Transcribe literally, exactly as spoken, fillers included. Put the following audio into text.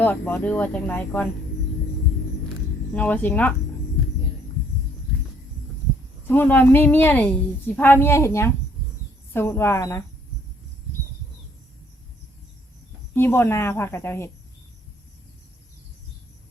อดบ่ดื้อว่าจังไดก่อน เนาะว่าสิงเนาะ สมมุติว่ามีเมียนี่สิพาเมียเฮ็ดหยัง สมมุติว่านะ มีบ่นาพากับเจ้าเฮ็ด